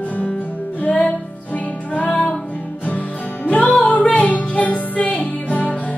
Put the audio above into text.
Left me drowning. No rain can save her.